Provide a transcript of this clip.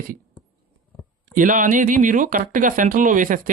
ఇలా అనేది మీరు కరెక్ట్గా సెంటర్లో వేసేస్తే.